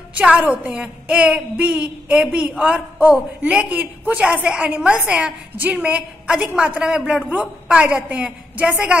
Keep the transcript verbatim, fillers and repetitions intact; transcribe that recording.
चार होते हैं, A, B, A B और ओ। लेकिन कुछ ऐसे एनिमल्स हैं जिनमें अधिक मात्रा में ब्लड ग्रुप पाए जाते हैं, जैसे।